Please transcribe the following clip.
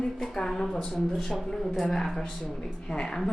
দেখতে কার না পছন্দ, স্বপ্ন হতে হবে আকাশচুম্বী। হ্যাঁ, আমার।